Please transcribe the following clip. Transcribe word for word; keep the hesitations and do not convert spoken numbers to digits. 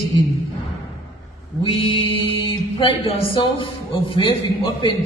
In. We pride ourselves of having opened.